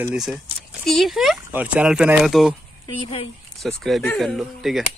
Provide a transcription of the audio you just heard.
जल्दी से, और चैनल पे नए हो तो सब्सक्राइब भी कर लो, ठीक है।